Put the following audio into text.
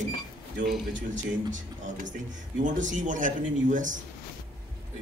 जो which will change this thing. You want to see what happened in US?